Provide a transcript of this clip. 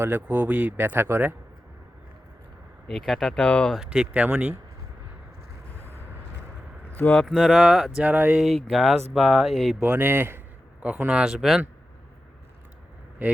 তাহলে খুবই ব্যথা করে। এই কাঁটাটাও ঠিক তেমনই। তো আপনারা যারা এই গাছ বা এই বনে কখনো আসবেন, এই